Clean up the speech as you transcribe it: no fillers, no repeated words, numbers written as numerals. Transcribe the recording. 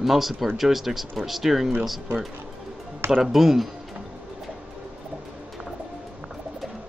Mouse support, joystick support, steering wheel support. Bada boom.